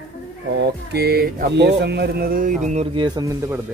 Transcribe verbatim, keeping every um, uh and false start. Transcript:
Okay. G S M വരുന്നത് ഇരുന്നൂറ് G S എമ്മിന്റെ പടുത.